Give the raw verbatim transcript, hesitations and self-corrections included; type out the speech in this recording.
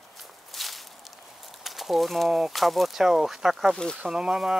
このかぼちゃをに株そのまま。